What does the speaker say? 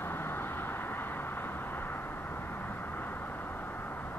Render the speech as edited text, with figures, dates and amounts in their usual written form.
(no speech)